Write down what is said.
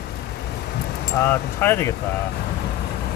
아, 좀 사야 되겠다.